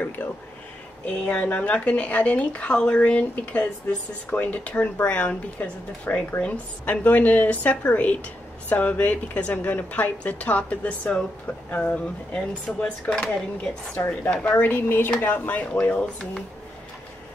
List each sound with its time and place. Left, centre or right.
0.2 s speech: centre